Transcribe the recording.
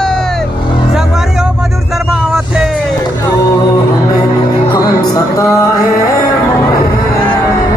संगवारी हो, मधुर शर्मा आवत हे। हम सताए।